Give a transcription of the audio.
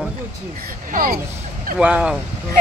Wow.